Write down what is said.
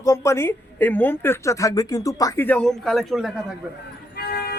Company এই মোমটেক্সটা থাকবে, কিন্তু পাকিজা হোম কালেকশন লেখা থাকবে না।